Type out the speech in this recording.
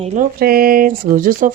Hello friends, Gujju.